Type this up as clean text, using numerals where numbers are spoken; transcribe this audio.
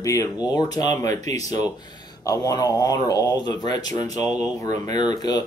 Be it wartime or peace. So I want to honor all the veterans all over America.